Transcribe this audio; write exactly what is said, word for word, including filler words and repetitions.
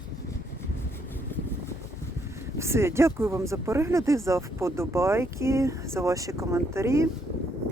Все, дякую вам за перегляди, за вподобайки, за ваші коментарі.